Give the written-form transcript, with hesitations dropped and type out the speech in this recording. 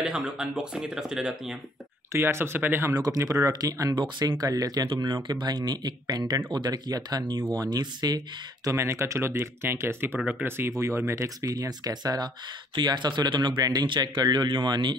पहले हम लोग अनबॉक्सिंग की तरफ चले जाती हैं। तो यार सबसे पहले हम लोग अपनी प्रोडक्ट की अनबॉक्सिंग कर लेते हैं। तुम लोगों के भाई ने एक पेंडेंट ऑर्डर किया था न्यूवानी से, तो मैंने कहा चलो देखते हैं कैसी प्रोडक्ट रिसीव हुई और मेरा एक्सपीरियंस कैसा रहा। तो यार सबसे पहले तुम लोग ब्रांडिंग चेक कर लो, न्यूवानी।